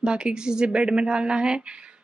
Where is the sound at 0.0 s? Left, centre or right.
Right.